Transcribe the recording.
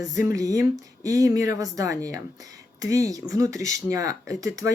Землі і мировоздания. Твоя.